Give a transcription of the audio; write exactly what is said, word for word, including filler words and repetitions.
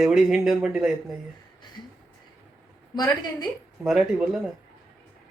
एवढी हिंट देऊन पण तिला येत नाहीये. मराठी का हिंदी? मराठी बोललं ना.